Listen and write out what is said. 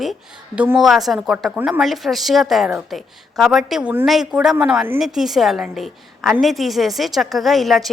దుమ్ము వాసన కొట్టకుండా మళ్ళీ ఫ్రెష్గా తయారవుతాయి. కాబట్టి ఉన్నాయి కూడా మనం అన్నీ తీసేయాలండి. అన్నీ తీసేసి చక్కగా ఇలా.